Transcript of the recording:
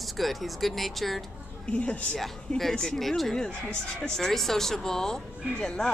Good. He's good-natured. Yes. Yeah, very good-natured. He really is. He's just very sociable. He's a love.